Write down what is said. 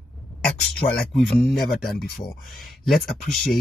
Extra like we've never done before. Let's appreciate.